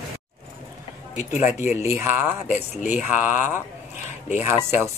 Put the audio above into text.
Itulah dia Leha. That's Leha. Leha sells.